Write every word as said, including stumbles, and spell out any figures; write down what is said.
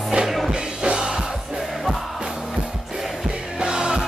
Señorita.